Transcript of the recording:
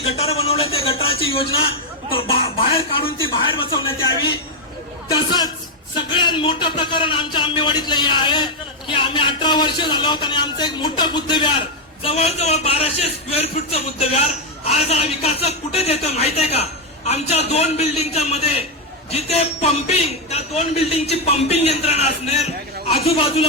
गटार बनवलं, ते गटाराची योजना बाहेर काढून ती बाहेर बसवण्यात यावी. तसंच सगळ्यात मोठं प्रकरण आमच्या आंबेवाडीतलं हे आहे की आम्ही 18 वर्ष झालो होत आणि आमचं एक मोठं बुद्धविहार, जवळजवळ 1200 स्क्वेअर फूटचं बुद्धविहार आज हा विकासक कुठे देतोय माहित आहे का? आमच्या दोन बिल्डिंगच्या मध्ये जिथे पंपिंग, त्या दोन बिल्डिंगची पंपिंग यंत्रणा असणार आजूबाजूला.